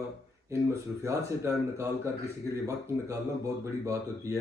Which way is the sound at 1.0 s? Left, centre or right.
Centre.